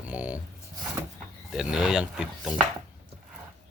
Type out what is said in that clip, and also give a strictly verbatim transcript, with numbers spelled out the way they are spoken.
หมู แต่เนื้อยังติดตรง